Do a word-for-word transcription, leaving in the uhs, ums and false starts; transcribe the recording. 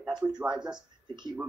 That's what drives us to keep moving.